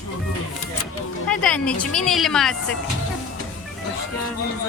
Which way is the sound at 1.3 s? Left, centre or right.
Centre.